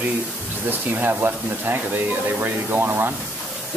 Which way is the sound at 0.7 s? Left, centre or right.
Right.